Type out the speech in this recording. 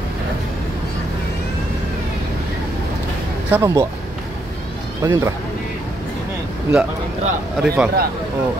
Siapa, Mbok? Bang Indra? Ini. Enggak. Bang Indra. Rival. Oh.